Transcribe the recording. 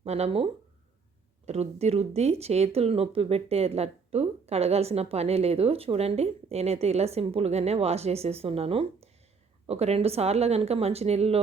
మనము రుద్ది రుద్ది చేతులు నొప్పి పెట్టేటట్టు కడగాల్సిన పనే లేదు. చూడండి, నేనైతే ఇలా సింపుల్గానే వాష్ చేసేస్తున్నాను. ఒక 2 సార్లు కనుక మంచినీళ్ళలో.